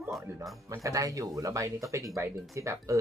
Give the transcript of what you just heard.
เหมาะอยู่เนาะมันก็ได้อยู่แล้วใบนี้ก็เป็นอีกใบหนึ่งที่แบบเออ